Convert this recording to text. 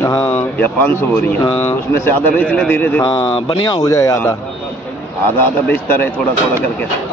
हाँ। या 500 बोरी है, हाँ। उसमें से आधा बेच ले धीरे धीरे। हाँ, बढ़िया हो जाए आधा। आधा आधा बेचता रहे थोड़ा थोड़ा करके।